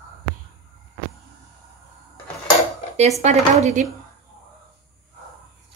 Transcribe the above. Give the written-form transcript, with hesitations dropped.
তেজপাত এটাও দি দিম।